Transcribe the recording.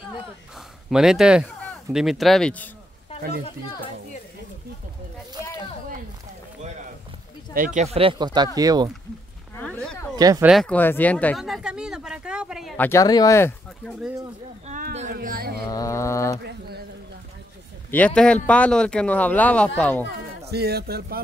Manite Dimitrevich. Calientito. Ey, qué fresco está aquí, vos. Qué fresco se siente. ¿Dónde el camino? ¿Para acá o para allá? Aquí arriba es. Aquí arriba. Ah. Y este es el palo del que nos hablabas, pavo. Sí, este es el palo.